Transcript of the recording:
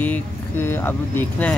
अब देखना है।